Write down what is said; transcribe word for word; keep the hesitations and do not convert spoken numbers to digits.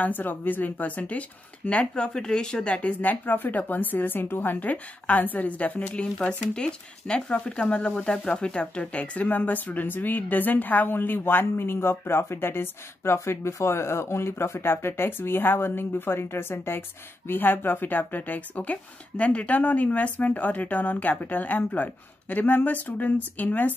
Answer obviously in percentage. Net profit ratio, that is net profit upon sales into hundred. Answer is definitely in percentage. Net profit का मतलब होता है profit after tax. Remember students, we doesn't have only one meaning of profit, that is profit before uh, only profit after tax. We have earning before interest and tax, we have profit after tax. Okay. Then return on investment or return on capital employed. Remember students, invest.